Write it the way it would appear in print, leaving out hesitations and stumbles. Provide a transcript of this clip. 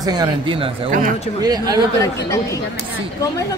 En Argentina, según. Mire, algo que la última. Sí. ¿Cómo es lo